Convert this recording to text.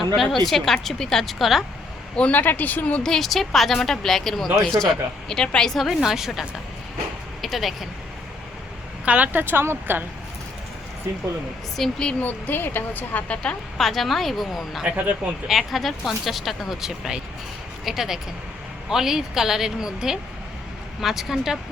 আপনার হচ্ছে কারচুপি কাজ করা, ওড়নাটা টিস্যুর মধ্যে এসছে, পাজামাটা ব্ল্যাকের মধ্যে এসছে। 900 টাকা। এটার প্রাইস হবে 900 টাকা। এটা দেখেন, কালারটা চমৎকার, সিম্পলের মধ্যে। সিম্পলির মধ্যে। এটা হচ্ছে হাতাটা, পাজামা এবং ওড়না। 1050। 1050 টাকা হচ্ছে প্রাইস। এটা দেখেন, অলিভ কালারের মধ্যে, মাঝখানটা।